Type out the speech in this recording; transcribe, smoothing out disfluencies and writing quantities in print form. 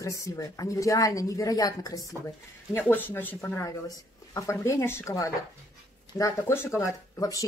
Красивые. Они реально невероятно красивые. Мне очень-очень понравилось оформление шоколада. Да, такой шоколад вообще.